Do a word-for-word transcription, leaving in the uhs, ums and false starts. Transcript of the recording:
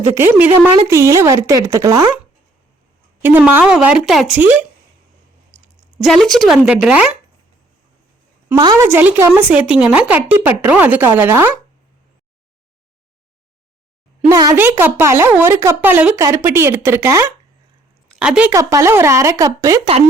அதுக்கு மிதமான தீயில வறுத்து எடுத்துக்கலாம். இந்த மாவை வறுத்தாச்சு, ஜலிச்சிட்டு வந்துடுறேன். மாவை ஜலிக்காம சேர்த்திங்கன்னா கட்டி பட்டுரும், அதுக்காக தான். நான் அதே கப்பால் ஒரு கப் அளவு கருப்பட்டி எடுத்திருக்கேன். அதே கப்பால் ஒரு அரை கப்பு தண்ணி.